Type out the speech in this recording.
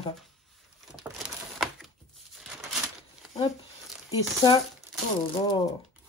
Hop. Et ça, oh là là.